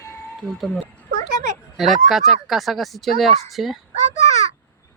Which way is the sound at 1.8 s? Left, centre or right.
Centre.